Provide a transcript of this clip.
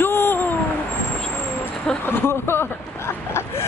Bonjour.